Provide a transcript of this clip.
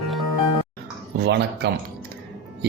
வணக்கம்.